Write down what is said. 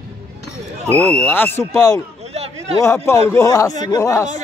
Golaço, Paulo. Porra, Paulo, golaço, golaço.